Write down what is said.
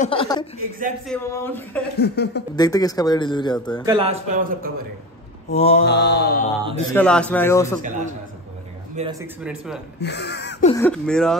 Exact same amount. देखते किसका पहले डिलीवरी आता है। का लास्ट में वो सबका भरेगा। हाँ, जिसका लास्ट में आएगा वो सब। मेरा 6 मिनट्स में आएगा। मेरा।